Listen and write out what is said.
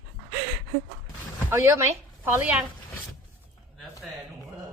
เอาเยอะไหม พอหรือยัง แล้วแต่หนูเลย